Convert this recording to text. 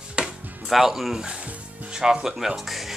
Valtin chocolate milk.